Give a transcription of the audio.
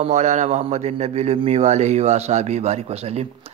मौलाना मोहम्मद नबील उम्मी वालेहि व सहाबी बारिक वसल्लम।